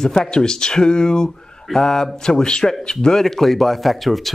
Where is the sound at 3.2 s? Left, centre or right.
Centre.